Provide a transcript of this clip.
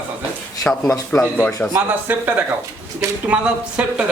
আছে। 7 মাস প্লাস বয়স আছে। মাথার শেপটা দেখাও একটু, মাথার শেপটা।